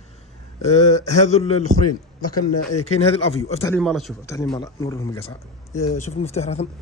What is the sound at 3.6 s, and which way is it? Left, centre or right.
Speech, centre.